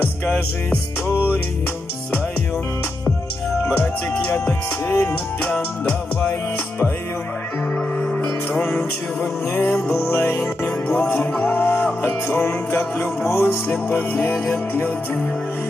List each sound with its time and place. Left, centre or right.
0.3 s music: left
3.8 s music: left
5.0 s music: left
8.6 s music: left
9.8 s music: left